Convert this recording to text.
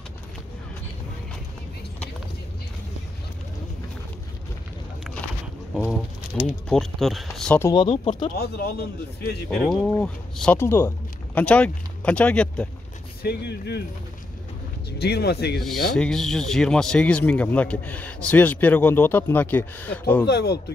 О, бул Портер сатылбадыбы, Портер? Азыр алынды, свежий перегон. О, сатылдыбы? Канчага кетти? 828 миң, а? 828 миңге, мынакей. Свежий перегон деп атат, мынакей. 9 ай болуптур.